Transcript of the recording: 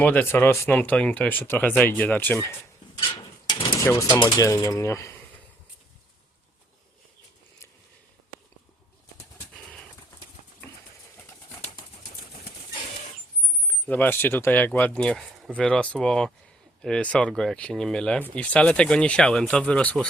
Młode co rosną, to im to jeszcze trochę zejdzie, za czym się usamodzielnią, nie? Zobaczcie tutaj, jak ładnie wyrosło sorgo, jak się nie mylę. I wcale tego nie siałem, to wyrosło.